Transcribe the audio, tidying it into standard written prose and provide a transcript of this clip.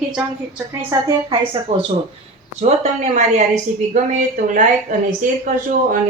ચટણી સાથે ખાઈ શકો છો. જો તમને મારી આ રેસીપી ગમે તો લાઈક અને શેર કરજો અને